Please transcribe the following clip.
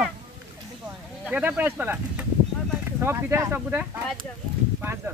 কেইটা প্ৰাইজ পালা? চব কেইটা, চব কেইটা? পাঁচজন।